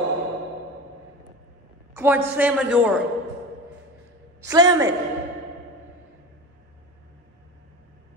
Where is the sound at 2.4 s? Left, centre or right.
Centre.